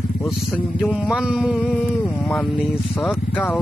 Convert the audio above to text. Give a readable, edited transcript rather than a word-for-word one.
Oh, senyumanmu manis sekali.